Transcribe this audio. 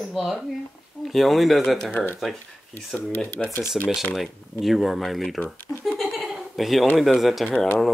Love you. He only does that to her. It's like he submit. That's his submission. Like, you are my leader. But he only does that to her. I don't know.